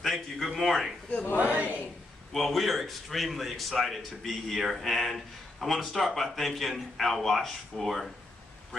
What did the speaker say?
Thank you. Good morning. Good morning. Well, we are extremely excited to be here, and I want to start by thanking Al Wash for